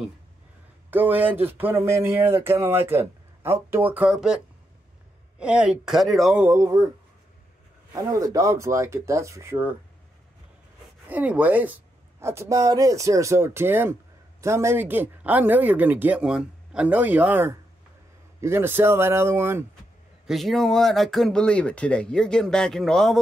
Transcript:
Go ahead and just put them in here. They're kind of like an outdoor carpet. Yeah, you cut it all over. I know the dogs like it, that's for sure. Anyways, that's about it, Sarasota Tim. So maybe get, I know you're going to get one. I know you are. You're going to sell that other one. Because you know what? I couldn't believe it today. You're getting back into all